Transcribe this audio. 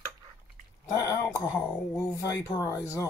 That alcohol will vaporize off.